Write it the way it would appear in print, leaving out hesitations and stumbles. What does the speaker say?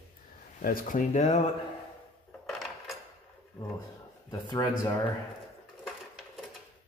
That's cleaned out. Well, the threads are.